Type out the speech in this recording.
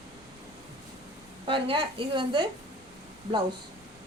பாருங்கள், இது வந்து ப்ளவுஸ்.